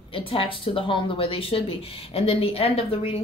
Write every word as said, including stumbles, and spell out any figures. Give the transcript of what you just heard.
attached to the home the way they should be. And then the end of the reading.